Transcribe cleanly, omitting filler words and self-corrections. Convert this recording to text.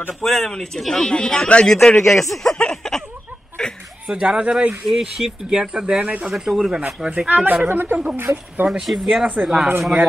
ওটা পড়ে যাবো নিচে। ভাই ভিতরে ঢুকে গেছে। তো যারা যারা এই শিফট গিয়ারটা দেয় নাই তাদেরটা উড়বে না, আপনারা দেখতে পারবেন। তোমার শিফট গিয়ার আছে? না।